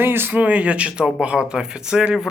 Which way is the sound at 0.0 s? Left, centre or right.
Right.